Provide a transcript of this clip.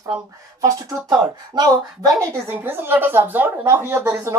From first to third. Now when it is increased, let us observe. Now here there is no